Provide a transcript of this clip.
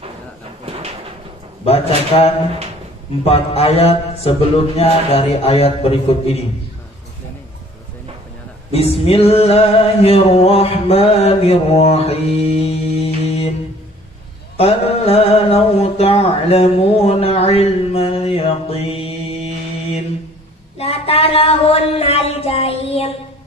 Bacakan 4 ayat sebelumnya dari ayat berikut ini. Bismillahirrahmanirrahim. Kalla law ta'lamuna ilmal yaqin. Latarawunnal jahim.